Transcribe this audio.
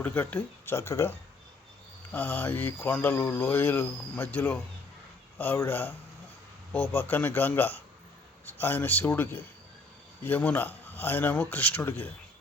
గుడి కట్టి చక్కగా ఈ కొండలు లోయలు మధ్యలో ఆవిడ ఓ పక్కన గంగ, ఆయన శివుడికి, యమున ఆయనేమో కృష్ణుడికి.